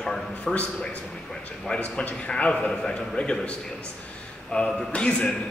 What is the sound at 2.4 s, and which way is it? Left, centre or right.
A man's voice, left.